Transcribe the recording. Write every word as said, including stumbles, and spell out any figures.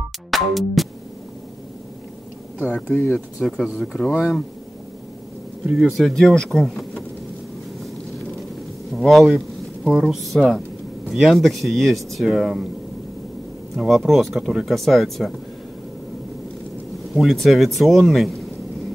Так, и этот заказ закрываем. Привез я девушку. Валы паруса. В Яндексе есть вопрос, который касается улицы Авиационной.